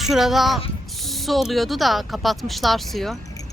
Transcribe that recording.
Şurada su oluyordu da kapatmışlar suyu.